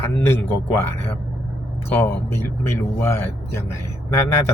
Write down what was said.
1,100กว่าๆนะครับ ก็ไม่รู้ว่ายังไงน่าจะ